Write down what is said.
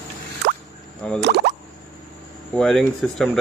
আমাদের ওয়্যারিং সিস্টেমটা।